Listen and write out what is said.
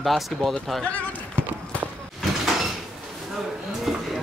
Basketball all the time.